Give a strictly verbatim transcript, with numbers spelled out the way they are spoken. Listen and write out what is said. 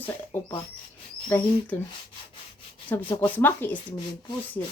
Sa Opa. Da hinten. Sabi sa ko, was mache ich mit dem Fuß hier?